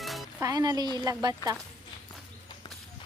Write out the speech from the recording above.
Finally ಇಲ್ಲಾಗ ಬತ್ತ.